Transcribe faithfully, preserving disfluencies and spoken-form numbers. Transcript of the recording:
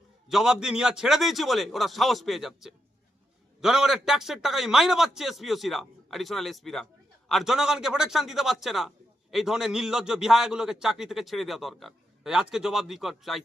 জবাব দিয়ে নিয়ে ছেড়ে দিয়েছি বলে ওরা সাহস পেয়ে যাচ্ছে। জনগণের ট্যাক্সের টাকায় মাইনে পাচ্ছে এসপিওসিরা, অ্যাডিশনাল এসপিরা, আর জনগণকে প্রোটেকশন দিতে পারছে না। এই ধরনের নির্লজ্জ বিহায়াগুলোকে চাকরি থেকে ছেড়ে দেওয়া দরকার। তাই আজকে জবাব চাই।